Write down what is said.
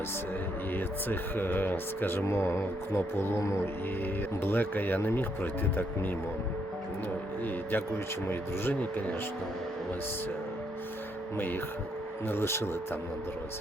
Ось, і цих, скажімо, Кнопу Луну і Блека я не міг пройти так мимо. Ну, і дякуючи моїй дружині, звісно, ось ми їх не лишили там на дорозі.